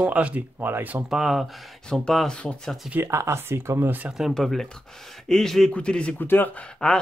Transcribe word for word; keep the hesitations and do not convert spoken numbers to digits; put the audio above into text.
H D. Voilà, ils sont pas, ils sont pas certifiés A A C comme certains peuvent l'être. Et je vais écouter les écouteurs à